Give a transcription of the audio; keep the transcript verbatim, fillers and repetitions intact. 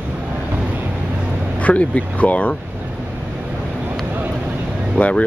Pretty big car. Larry.